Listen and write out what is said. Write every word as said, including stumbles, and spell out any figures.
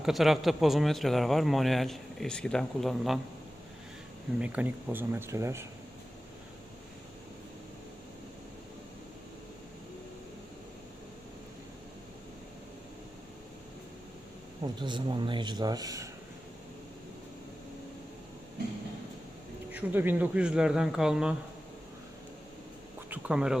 Arka tarafta pozometreler var. Manuel, eskiden kullanılan mekanik pozometreler. Burada zamanlayıcılar. Şurada bin dokuz yüzlerden kalma kutu kameralar.